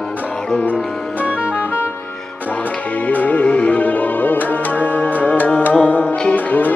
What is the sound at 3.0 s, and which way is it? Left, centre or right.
Music, left.